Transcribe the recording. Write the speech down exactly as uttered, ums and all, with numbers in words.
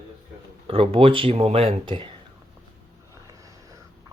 Робочі моменти.